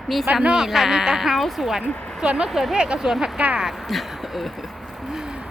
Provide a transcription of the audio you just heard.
มี บ้านนอก ซ้ำนี่ล่ะ ค่ะมีแต่เฮาสวนมะเขือเทศกับสวนผักกาด เออ